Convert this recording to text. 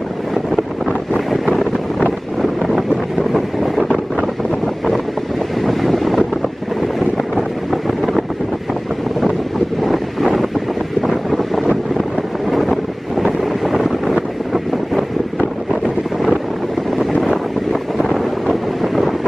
(no speech)